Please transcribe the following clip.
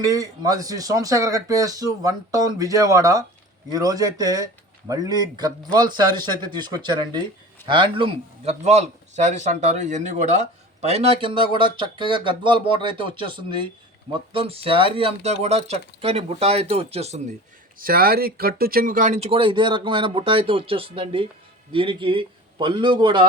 మాది Shri Somashekar cut piece, 1 town, Vijayawada. ఈరోజైతే మళ్ళీ గద్వాల్ శారీస్ అయితే తీసుకొచ్చానండి. హ్యాండ్లూమ్ గద్వాల్ శారీస్ అంటారు. ఇవన్నీ కూడా పైన కింద కూడా చక్కగా గద్వాల్ బార్డర్ అయితే వచ్చేస్తుంది. మొత్తం శారీ అంతా కూడా చక్కని బుటా అయితే వచ్చేస్తుంది. శారీ కట్టు చెంగు కానించి కూడా ఇదే రకమైన బుటా అయితే వచ్చేస్తుందండి. దీనికి పళ్ళు కూడా.